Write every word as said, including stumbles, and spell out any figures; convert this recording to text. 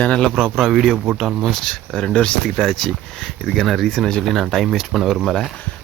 சேனலில் ப்ராப்பராக வீடியோ போட்டு ஆல்மோஸ்ட் ரெண்டு வருஷத்துக்கிட்ட ஆச்சு. இதுக்கான ரீசனை சொல்லி நான் டைம் வேஸ்ட் பண்ண விரும்பலை.